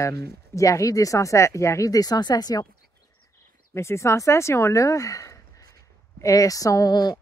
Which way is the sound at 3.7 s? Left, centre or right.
Left.